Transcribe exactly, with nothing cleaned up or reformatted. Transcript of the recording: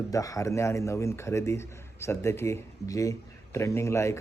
सुद्धा हरण्या आणि नवीन खरेदी सध्याची जी ट्रेंडिंगला आहे.